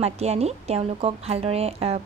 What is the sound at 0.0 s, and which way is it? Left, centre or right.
Speech, right.